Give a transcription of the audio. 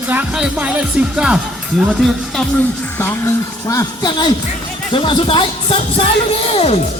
กลางให้หมายเลข19ถือมาที่ตองหนึ่งตองหนึ่งมายังไง จังหวะสุดท้ายซับซ้ายลูกนี้